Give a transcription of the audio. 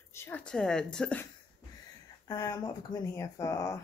Shattered. What have I come in here for?